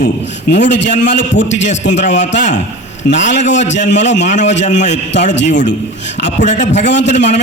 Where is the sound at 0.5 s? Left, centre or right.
Left.